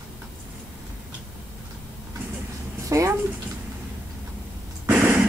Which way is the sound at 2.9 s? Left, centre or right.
Right.